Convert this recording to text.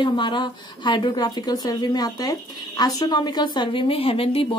हमारा हाइड्रोग्राफिकल सर्वे में आता है। एस्ट्रोनॉमिकल सर्वे में हेवनली